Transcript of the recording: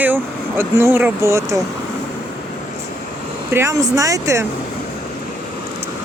Одну роботу. Прям, знаєте,